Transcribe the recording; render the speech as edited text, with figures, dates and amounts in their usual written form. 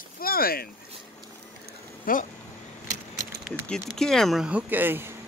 Fun. Oh, let's get the camera. Okay.